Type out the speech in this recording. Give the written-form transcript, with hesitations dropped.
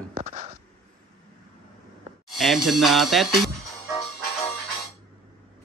Em xin test tiếng.